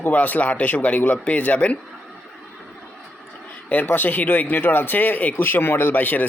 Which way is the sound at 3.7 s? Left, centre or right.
Left.